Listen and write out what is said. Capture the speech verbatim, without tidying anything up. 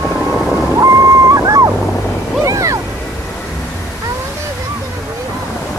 Yeah! I wonder if it's gonna reach.